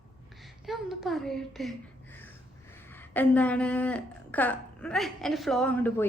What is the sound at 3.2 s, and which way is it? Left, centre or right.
A woman's voice, centre.